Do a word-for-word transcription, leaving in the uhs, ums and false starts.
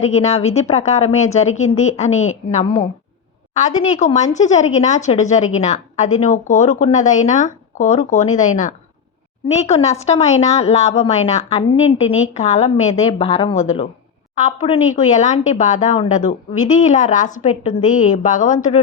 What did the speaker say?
జరిగిన విధి ప్రకారమే జరిగింది అని నమ్ము. అది నీకు మంచి జరిగినా చెడు జరిగినా, అది నువ్వు కోరుకున్నదైనా కోరుకోనిదైనా, నీకు నష్టమైనా లాభమైనా అన్నింటినీ కాలం మీదే భారం వదులు. అప్పుడు నీకు ఎలాంటి బాధ ఉండదు. విధి ఇలా రాసిపెట్టుంది, భగవంతుడు.